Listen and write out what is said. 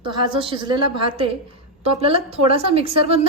तो हा जो शिजलेला भात आहे तो आपल्याला थोडासा मिक्सरमधनं.